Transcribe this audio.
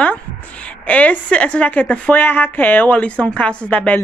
Essa jaqueta foi a Raquel, ali são calças da Bela.